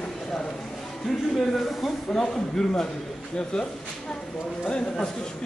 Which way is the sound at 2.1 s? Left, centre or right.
Centre.